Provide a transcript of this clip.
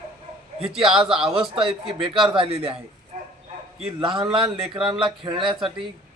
ह्याची आज अवस्था इतकी बेकार झालेली आहे की लहान लहान लेकरांना खेळण्यासाठी.